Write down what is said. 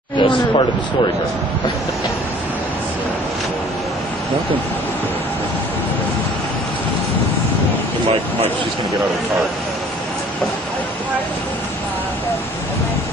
That's part of the story here. Nothing. Mike, she's going to get out of the car.